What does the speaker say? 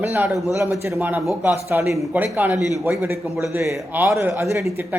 தமிழ்நாடு முதலமைச்சருமான மு.க. ஸ்டாலின் கொடைக்கானலில் ஓய்வெடுக்கும் பொழுது 6 அதிரடி திட்டங்கள்.